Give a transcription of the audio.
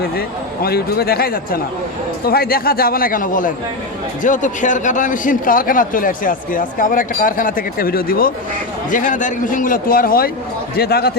যে আমার ইউটিউবে দেখাই যাচ্ছে না। তো ভাই দেখা যাবে না কেন বলেন? যেহেতু খেয়ার কাটার মেশিন কারখানা চলে আসছে আজকে আবার একটা কারখানা থেকে একটা ভিডিও দিব, যেখানে ডাইরেক্ট মেশিনগুলো তোয়ার হয়, যে জায়গা।